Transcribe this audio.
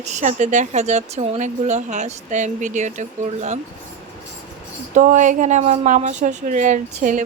একসাথে দেখা যাচ্ছে অনেকগুলো হাঁস, তাই আমি ভিডিওটা করলাম। তো এখানে আমার মামা শ্বশুরের ছেলে।